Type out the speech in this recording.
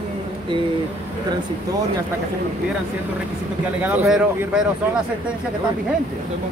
Transitoria hasta que se cumplieran ciertos requisitos que alegadamente. Pero son las sentencias que están vigentes.